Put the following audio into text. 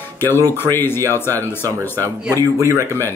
Get a little crazy outside in the summertime. What do you recommend?